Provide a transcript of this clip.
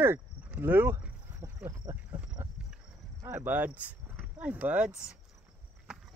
Here, Lou. Hi, buds. Hi, buds.